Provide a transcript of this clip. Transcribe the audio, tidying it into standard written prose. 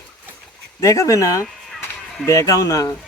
দেখাবে না? দেখাও না।